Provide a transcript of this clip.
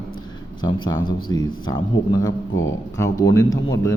33 34 36 นะครับ ก็เข้าตัวเน้นทั้งหมดเลย